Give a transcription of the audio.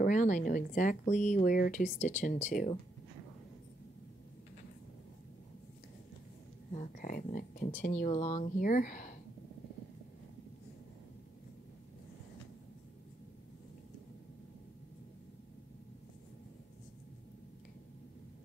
Around, I know exactly where to stitch into. Okay, I'm going to continue along here.